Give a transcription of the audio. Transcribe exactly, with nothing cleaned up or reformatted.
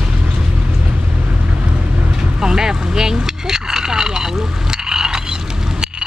Còn đây là phần gan trứng cút mình sẽ cho vào luôn.